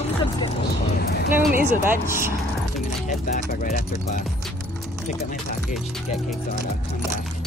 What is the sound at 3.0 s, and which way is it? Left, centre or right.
Speech, left.